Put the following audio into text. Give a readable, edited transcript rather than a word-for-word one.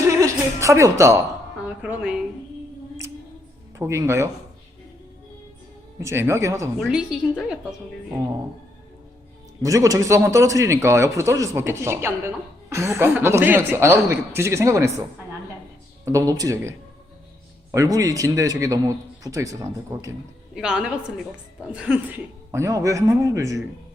Top이 없다. 아, 그러네. 포기인가요? 좀 애매하긴 하다 근데. 올리기 힘들겠다, 저기 위에. 어. 무조건 저기서 한번 떨어뜨리니까 옆으로 떨어질 수밖에 없다. 뒤집기 안 되나? 해볼까? 나도 그 생각했어. 아, 나도 근데 뒤집기 생각은 했어. 아니, 안 돼, 안 돼. 너무 높지 저게. 얼굴이 긴데 저게 너무 붙어 있어서 안 될 것 같긴 한데. 이거 안 해봤을 리가 없었다, 사람들이. 아니야, 왜 한번 해봐도 되지.